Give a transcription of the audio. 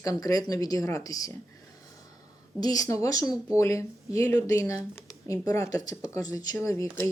Конкретно відігратися. Дійсно, в вашому полі є людина, імператор це показує чоловіка.